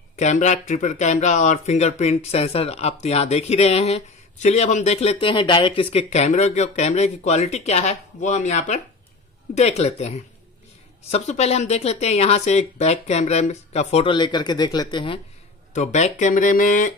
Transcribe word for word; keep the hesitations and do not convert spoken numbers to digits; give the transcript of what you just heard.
Camera, triple camera और fingerprint sensor आप तो यहाँ देख ही रहे हैं। चलिए अब हम देख लेते हैं डायरेक्ट इसके कैमरे के कैमरे की क्वालिटी क्या है वो हम यहाँ पर देख लेते हैं। सबसे पहले हम देख लेते हैं यहाँ से एक बैक कैमरे का फोटो लेकर के देख लेते हैं। तो बैक कैमरे में।